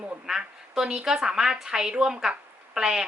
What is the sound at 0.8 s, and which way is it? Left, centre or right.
A woman's voice, centre.